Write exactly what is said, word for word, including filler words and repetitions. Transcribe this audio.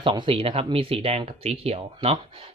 สองสีนะครับ มีสีแดงกับสีเขียวเนาะ